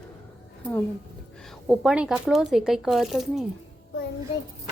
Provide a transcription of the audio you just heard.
हां, ओपन आहे का क्लोज आहे, काही कळतच नाही. बंद.